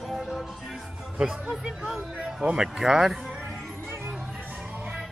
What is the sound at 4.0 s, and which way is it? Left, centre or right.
Music, centre.